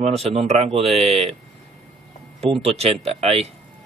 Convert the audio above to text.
Menos en un rango de 0.80 ahí.